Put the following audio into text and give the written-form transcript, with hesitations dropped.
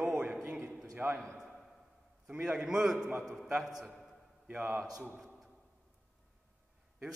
Looja kingitus ja and. See on midagi mõõtmatult tähtsat ja suurt. Ja just.